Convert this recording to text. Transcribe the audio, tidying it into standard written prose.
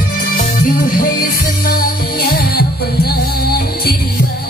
Duhai senangnya pengantin.